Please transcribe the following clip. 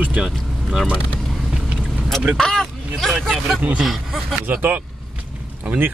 Нормально. Абрикосы. Не трать не абрикосы. Зато в них.